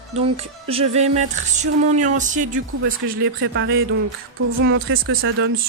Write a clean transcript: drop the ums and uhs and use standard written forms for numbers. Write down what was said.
Donc je vais mettre sur mon nuancier du coup parce que je l'ai préparé, donc pour vous montrer ce que ça donne.